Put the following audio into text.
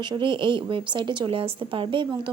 সরাসরি এই ওয়েবসাইটে চলে আসতে পারবে এবং।